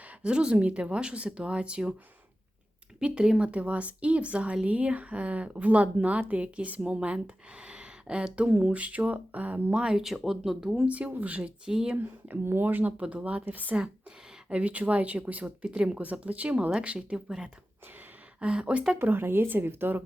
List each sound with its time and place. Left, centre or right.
0.2 s a woman's voice: centre
3.0 s a woman's voice: centre; by 9.8 s right
10.2 s speech: centre
10.8 s a woman's voice: right
12.5 s speech: right
13.0 s a woman's voice: right
15.6 s a woman's voice: right
17.2 s speech: centre
18.3 s a woman's voice: right
18.9 s speech: right